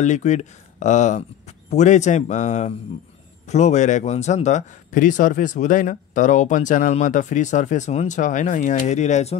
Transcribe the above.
Liquid पुरै चाहिँ flow भइरहेको हुन्छ नि त, फ्री सर्फेस हुँदैन। तर ओपन च्यानलमा त फ्री सर्फेस हुन्छ, होइन? यहाँ हेरिरहेछु।